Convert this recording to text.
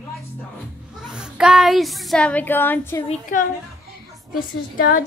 Guys, so we're going to record. This is Dad.